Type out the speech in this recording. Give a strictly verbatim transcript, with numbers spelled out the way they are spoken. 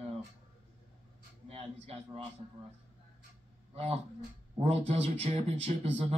So, man, these guys were awesome for us. Well, World Desert Championship is another.